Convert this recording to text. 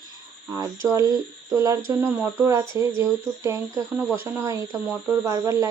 আর জল তোলার জন্য মোটর আছে, যেহেতু ট্যাঙ্ক এখনও বসানো হয়নি, তা মোটর বারবার।